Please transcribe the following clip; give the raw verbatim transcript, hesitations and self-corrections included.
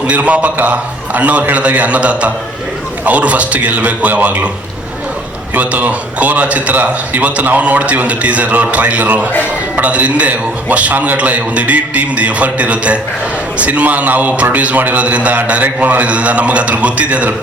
ನಿರ್ಮಾಪಕ ಅಣ್ಣವ್ರು ಹೇಳಿದಾಗೆ ಅನ್ನದಾತ, ಅವರು ಫಸ್ಟ್ ಗೆಲ್ಲಬೇಕು ಯಾವಾಗಲೂ. ಇವತ್ತು ಕೋರ ಚಿತ್ರ ಇವತ್ತು ನಾವು ನೋಡ್ತೀವಿ ಒಂದು teaser, trailer, but ಅದ್ರ ಹಿಂದೆ ವರ್ಷಾನ್ಗಟ್ಲೆ ಒಂದು ಇಡೀ ಟೀಮ್ದು ಎಫರ್ಟ್ ಇರುತ್ತೆ. ಸಿನಿಮಾ ನಾವು ಪ್ರೊಡ್ಯೂಸ್ ಮಾಡಿರೋದ್ರಿಂದ, ಡೈರೆಕ್ಟ್ ಮಾಡೋದ್ರಿಂದ ನಮಗೆ ಅದ್ರ ಗೊತ್ತಿದೆ ಅದ್ರ.